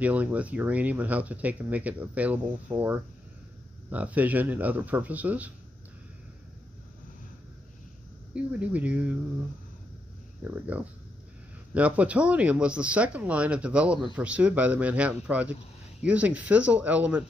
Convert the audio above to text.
Dealing with uranium and how to take and make it available for fission and other purposes. Here we go. Now, plutonium was the second line of development pursued by the Manhattan Project using fissile element.